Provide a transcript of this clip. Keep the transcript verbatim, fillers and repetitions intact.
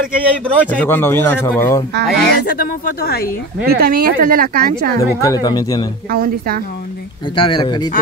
Eso cuando vino a El Salvador. Ah, él se tomó fotos ahí. Y también está el de la cancha. De Bukele también tiene. ¿A dónde está? ¿A dónde? Ahí está, ve la carita.